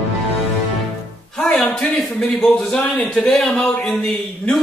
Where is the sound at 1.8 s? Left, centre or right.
Centre.